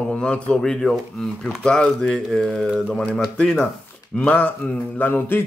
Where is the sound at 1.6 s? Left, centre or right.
Centre.